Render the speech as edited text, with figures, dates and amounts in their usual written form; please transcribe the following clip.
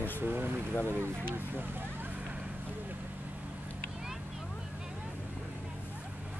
Zoom y quitando el edificio.